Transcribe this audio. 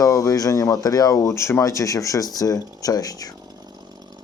Za obejrzenie materiału. Trzymajcie się wszyscy. Cześć.